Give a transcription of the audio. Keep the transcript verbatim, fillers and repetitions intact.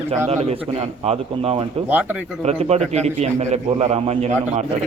చందాలు వేసుకుని ఆదుకుందామంటూ వాటర్ ఇక్కడ ప్రత్తిపాడు టీడీపీ ఎమ్మెల్యే బూర్ల రామాంజనేయులు మాట్లాడారు.